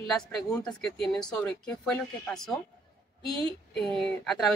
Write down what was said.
Las preguntas que tienen sobre qué fue lo que pasó y a través